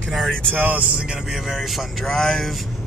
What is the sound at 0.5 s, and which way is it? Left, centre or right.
Speech, right.